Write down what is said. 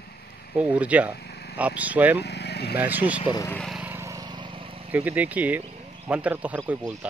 वो ऊर्जा आप स्वयं महसूस करोगे। क्योंकि देखिए, मंत्र तो हर कोई बोलता।